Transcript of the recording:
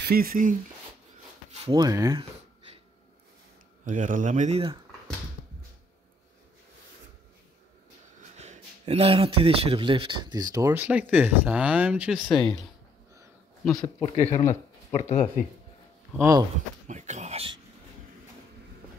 Difícil fue agarrar la medida. And I don't think they should have left these doors like this. I'm just saying. No sé por qué dejaron las puertas así. Oh my gosh.